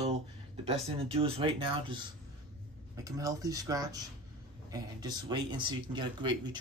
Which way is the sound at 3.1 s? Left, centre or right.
Centre.